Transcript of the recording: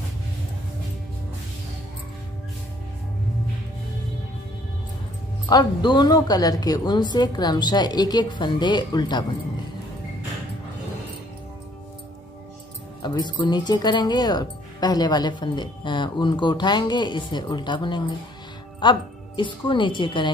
और दोनों कलर के ऊन से क्रमशः एक एक फंदे उल्टा बुनेंगे। अब इसको नीचे करेंगे और पहले वाले फंदे ऊन को उठाएंगे, इसे उल्टा बुनेंगे। अब इसको नीचे करेंगे।